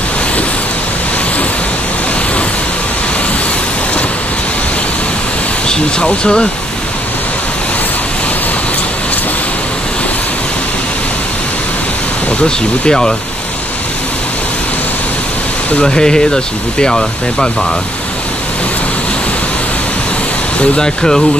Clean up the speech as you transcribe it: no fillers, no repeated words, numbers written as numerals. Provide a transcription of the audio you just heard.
洗超车，我这洗不掉了，这个黑黑的洗不掉了，没办法了。这是在客户。